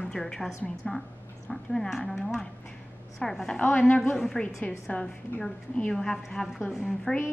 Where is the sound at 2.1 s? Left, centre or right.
Centre.